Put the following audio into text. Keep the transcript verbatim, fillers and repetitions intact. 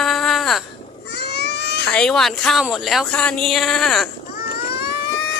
ไถหว่านข้าวหมดแล้วค่ะเนี่ย